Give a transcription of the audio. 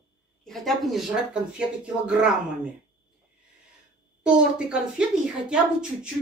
И хотя бы не жрать конфеты килограммами. Торты, конфеты и хотя бы чуть-чуть.